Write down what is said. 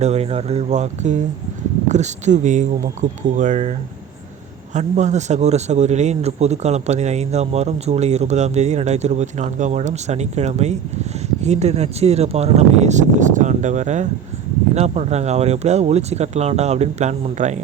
ஆண்டவரின் அருள்வாக்கு. கிறிஸ்துவே உமக்கு புகழ். அன்பார்ந்த சகோதர சகோதரிகளே, இன்று பொதுக்காலம் 15ஆம் வாரம் ஜூலை 20ஆம் தேதி 2024ஆம் வருடம் சனிக்கிழமை. இன்றைய நட்சத்திர பாரு, நம்ம இயேசு கிறிஸ்து ஆண்டவரை என்ன பண்ணுறாங்க, அவரை எப்படியாவது ஒழிச்சு கட்டலாம்டா அப்படின்னு பிளான் பண்ணுறாங்க.